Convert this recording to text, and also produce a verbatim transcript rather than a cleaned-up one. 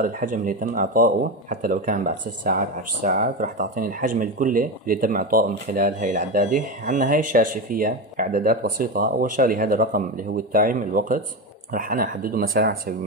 الحجم اللي تم اعطائه، حتى لو كان بعد ست ساعات عشر ساعات راح تعطيني الحجم الكلي اللي تم اعطائه من خلال هاي العدادة. عندنا هاي الشاشة فيها اعدادات بسيطة. أول شغلة هذا الرقم اللي هو ال time، الوقت، راح أنا احدده مثلا على سبيل.